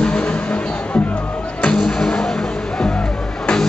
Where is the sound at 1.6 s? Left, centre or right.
Centre.